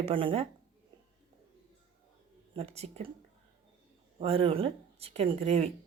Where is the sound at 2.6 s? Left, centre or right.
Right.